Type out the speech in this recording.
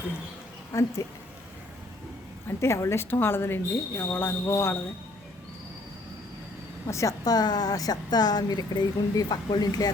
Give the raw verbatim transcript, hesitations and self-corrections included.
అంతే. అంటే ఎవరి ఇష్టం వాళ్ళదిలేండి, ఎవరి అనుభవం వాళ్ళది. చెత్త చెత్త మీరు ఇక్కడ వేయకండి, పక్క వాళ్ళ ఇంట్లో.